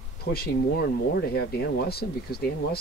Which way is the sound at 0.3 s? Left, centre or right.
Left.